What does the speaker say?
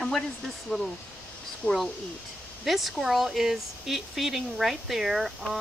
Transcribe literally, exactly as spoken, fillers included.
And what does this little squirrel eat? This squirrel is eat, feeding right there on.